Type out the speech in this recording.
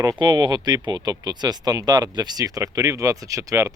40-го типу, тобто це стандарт для всіх тракторів 24.